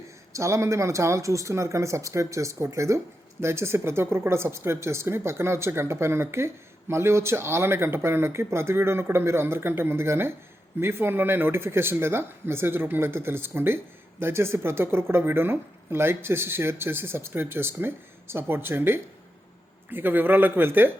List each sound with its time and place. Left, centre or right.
0.3 s speech: right